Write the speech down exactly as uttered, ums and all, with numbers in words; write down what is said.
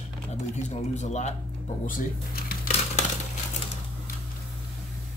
I believe he's gonna lose a lot, but we'll see.